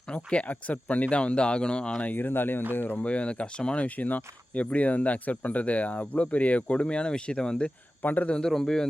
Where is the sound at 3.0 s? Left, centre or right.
Left.